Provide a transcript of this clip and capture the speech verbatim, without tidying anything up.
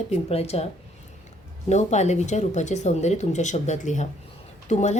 पिंपळाच्या नवपालवीच्या रूपाचे सौंदर्य तुमच्या शब्दात लिहा. तुम्हाला.